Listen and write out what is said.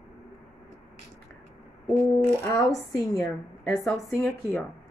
A alcinha, essa alcinha aqui, ó.